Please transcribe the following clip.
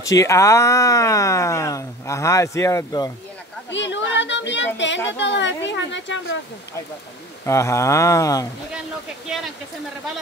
Sí, ah, ajá, es cierto. Y Lula no miente, de todo se fija, no es chambroso. Ajá. Digan lo que quieran, que se me resbala.